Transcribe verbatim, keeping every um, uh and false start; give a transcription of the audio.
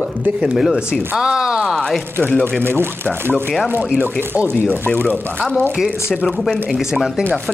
Déjenmelo decir. Ah, esto es lo que me gusta, lo que amo y lo que odio de Europa. Amo que se preocupen en que se mantenga fresco.